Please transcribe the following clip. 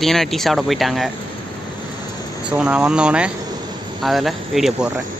பார்த்தீங்கன்னா டீ சாப்பிட போயிட்டாங்க. ஸோ நான் வந்தோடனே அதில் வீடியோ போடுறேன்.